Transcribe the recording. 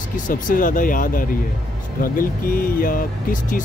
की सबसे ज़्यादा याद आ रही है, स्ट्रगल की या किस चीज़?